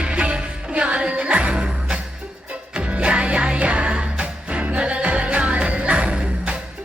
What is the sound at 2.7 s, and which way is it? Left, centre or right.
Music, right.